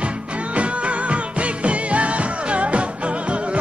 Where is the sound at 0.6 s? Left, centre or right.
Right.